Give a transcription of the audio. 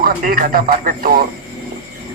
กติคันถ้าฝันเป็นตัว